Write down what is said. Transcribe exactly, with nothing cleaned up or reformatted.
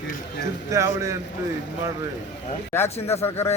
ಚಿರತೆ ಹಾವಳಿ ಅಂತ ಇದು ಮಾಡ್ರಿ. ಟ್ಯಾಕ್ಸಿಂದ ಸರ್ಕಾರ.